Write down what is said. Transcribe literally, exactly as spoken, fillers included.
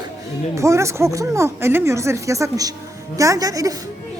Poyraz, korktun mu? Ellemiyoruz Elif, yasakmış. Gel gel Elif.